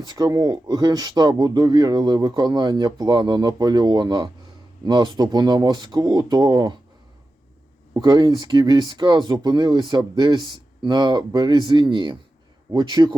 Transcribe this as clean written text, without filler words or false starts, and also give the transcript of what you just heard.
Українському Генштабу довірили виконання плану Наполеона наступу на Москву, то українські війська зупинилися б десь на Березині в очікуванні.